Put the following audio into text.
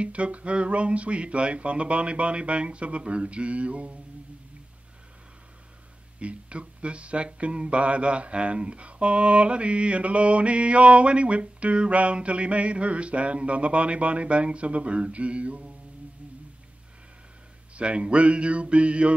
Took her own sweet life on the bonny, bonny banks of the Virgio. He took the second by the hand, all-a-dee and alone-o, and he whipped her round till he made her stand on the bonny, bonny banks of the Virgio. Sang, will you be a